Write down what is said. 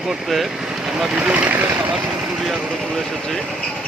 আমরা ভিডিও করতে সাভার তেঁতুলিয়া রোডে চলে এসেছি।